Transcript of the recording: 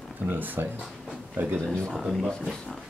To the side. I get a new cotton bud.